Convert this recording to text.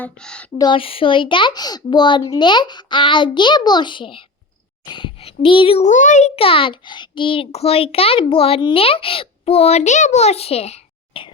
হ্রস্বইকার বর্ণের আগে বসে। দীর্ঘইকার, দীর্ঘইকার বর্ণের পরে বসে।